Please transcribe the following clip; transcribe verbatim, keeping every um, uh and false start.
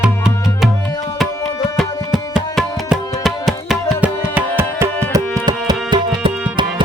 મારી ઘોડિયાળ મોધનાર બીજાની બંગડી નહીં પહેરે.